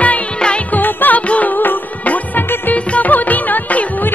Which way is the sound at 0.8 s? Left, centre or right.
Left.